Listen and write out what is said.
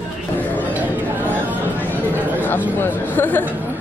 안 보여.